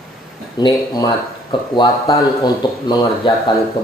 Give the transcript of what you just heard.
Nikmat kekuatan untuk mengerjakan.